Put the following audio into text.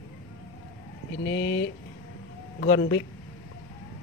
Ini ground brick.